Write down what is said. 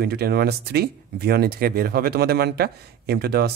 Into 10 minus 3, V1 থেকে বের হবে তোমাদের মানটা। M2 দেওয়া।